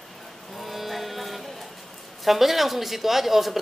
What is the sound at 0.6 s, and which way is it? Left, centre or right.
Sheep, centre.